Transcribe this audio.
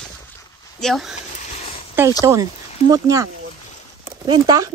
เดี๋ยว ใต้ต้น มดยาก Vänta.